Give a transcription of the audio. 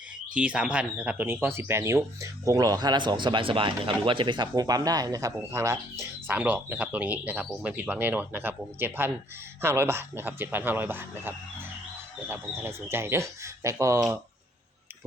T 3000นะครับตัวนี้ก็ 18 นิ้วโครงหล่อข้างละ 2 สบายๆนะครับหรือว่าจะไปขับโครงปั๊มได้นะครับผมข้างละ 3 ดอกนะครับตัวนี้นะครับผมไม่ผิดหวังแน่นอนนะครับผม7,500 บาทนะครับ7,500 บาทนะครับ ผมถ้าใครสนใจเด้อแต่ก็